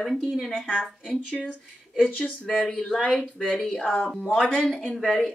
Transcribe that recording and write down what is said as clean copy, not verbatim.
17.5 inches. It's just very light, very modern and very